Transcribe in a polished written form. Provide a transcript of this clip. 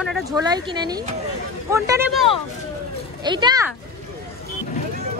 একটা ঝোলাই কিনে নিই। কোনটা নেবো? এইটা?